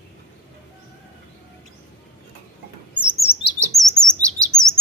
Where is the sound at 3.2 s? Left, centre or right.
Left.